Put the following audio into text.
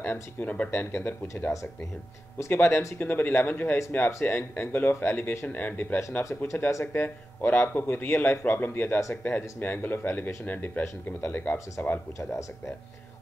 MCQ number 10 के अंदर पूछे जा सकते हैं। उसके बाद MCQ number 11 जो है, इसमें आपसे angle of elevation and depression आपसे पूछा जा सकता है और आपको कोई real life problem दिया जा सकता है जिसमें angle of elevation and depression के मुतालिक आपसे सवाल पूछा जा सकता है।